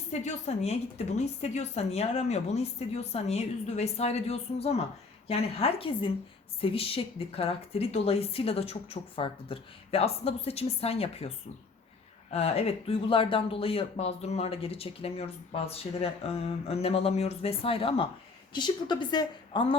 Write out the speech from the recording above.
Hissediyorsa niye gitti, bunu hissediyorsa niye aramıyor, bunu hissediyorsa niye üzdü vesaire diyorsunuz ama yani herkesin seviş şekli, karakteri dolayısıyla da çok çok farklıdır. Ve aslında bu seçimi sen yapıyorsun. Evet, duygulardan dolayı bazı durumlarda geri çekilemiyoruz, bazı şeylere önlem alamıyoruz vesaire ama kişi burada bize anlam